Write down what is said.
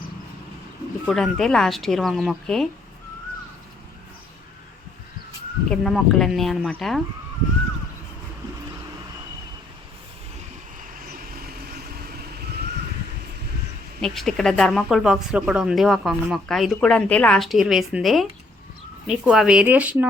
ఇది కూడా అంతే, లాస్ట్ ఇయర్ వంగ మొక్కే. కింద మొక్కలన్నీ అనమాట. నెక్స్ట్ ఇక్కడ థర్మాకోల్ బాక్స్లో కూడా ఉంది ఒక వంగ మొక్క. ఇది కూడా అంతే, లాస్ట్ ఇయర్ వేసిందే. మీకు ఆ వేరియేషన్.